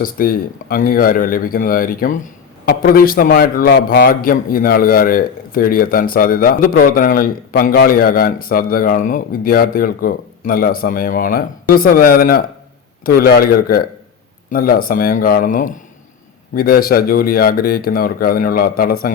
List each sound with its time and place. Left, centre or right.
0.0 s a man's voice: left